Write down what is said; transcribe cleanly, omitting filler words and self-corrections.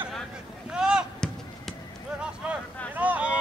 Good, Oscar. Get on.